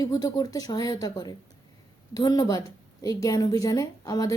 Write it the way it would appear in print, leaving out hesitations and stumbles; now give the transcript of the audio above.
করতে সহায়তা করে। ধন্যবাদ এই জ্ঞান অভিযানে আমাদের।